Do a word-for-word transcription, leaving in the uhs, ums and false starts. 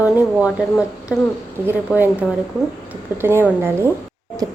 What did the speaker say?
Water మొత్తం ఎగిరిపోయేంత వరకు తిప్పుతూనే ఉండాలి.